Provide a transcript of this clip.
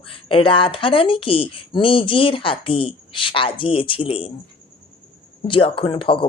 রাধারানীকে নিজের হাতে সাজিয়েছিলেন। যখন ভগবান।